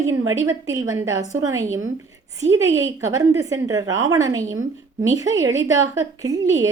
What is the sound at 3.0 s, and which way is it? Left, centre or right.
A woman's voice, centre.